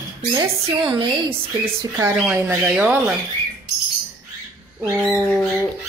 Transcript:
Nesse um mês que eles ficaram aí na gaiola, o